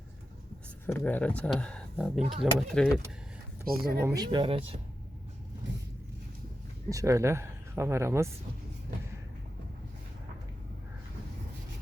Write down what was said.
Sıfır bir araç. Ha. Daha 1000 kilometreyi doldurmamış bir araç. Şöyle kameramız.